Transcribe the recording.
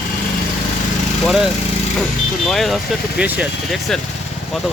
পরে একটু নয়েজ হচ্ছে একটু বেশি আজকে, দেখছেন কত।